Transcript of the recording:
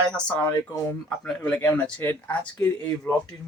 আসসালামু আলাইকুম, আপনারা সকলে কেমন আছেন? আজকের এই ভ্লগটির